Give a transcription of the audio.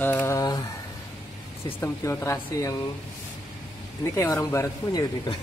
Sistem filtrasi yang ini kayak orang barat punya ini.